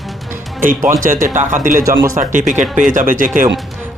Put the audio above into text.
এই পঞ্চায়েতে টাকা দিলে জন্ম সার্টিফিকেট পেয়ে যাবে যে কেউ।